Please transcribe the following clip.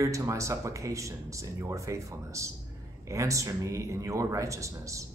To my supplications in your faithfulness. Answer me in your righteousness.